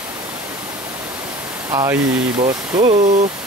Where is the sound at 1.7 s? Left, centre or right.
Centre.